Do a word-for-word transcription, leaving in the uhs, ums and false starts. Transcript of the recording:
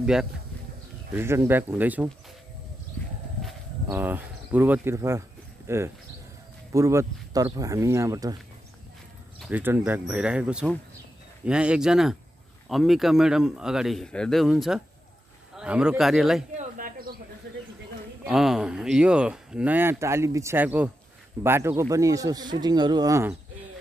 Back return back हुँदैछौँ। पूर्वतर्फ ए पूर्वतर्फ हामी यहाँबाट return back भइरहेको छौँ। यहाँ एकजना अम्बिका म्याडम अगाडि हेर्दै हुनुहुन्छ हाम्रो कार्यलाई। अँ यो नयाँ टाली बिछ्याएको बाटोको पनि यसो सुटिङहरू अँ।